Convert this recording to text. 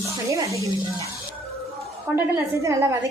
பண்ணி வதக்கி விட்டுருங்க. கொண்டக்கடலை சேர்த்து நல்லா வதக்கி.